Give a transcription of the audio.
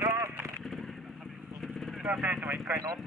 選手も一回乗っ